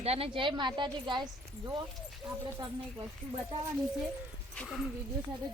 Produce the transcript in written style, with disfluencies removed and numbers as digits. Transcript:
બધાને જય માતાજી ગાઈસ. જો આપણે તમને એક વસ્તુ બતાવવાની છે, તો તમે વિડીયો સાથે.